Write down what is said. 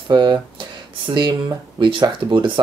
Slim retractable design.